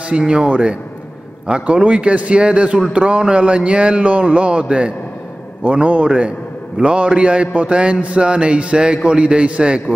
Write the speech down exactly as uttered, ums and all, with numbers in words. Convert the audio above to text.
Signore. A colui che siede sul trono e all'agnello lode, onore, gloria e potenza nei secoli dei secoli.